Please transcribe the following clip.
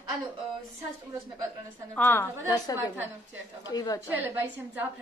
ანუ სასტუმროს მეპატრონესთან ურთიერთობა და სტუმართან ურთიერთობა. შეიძლება ისე მძაფრად.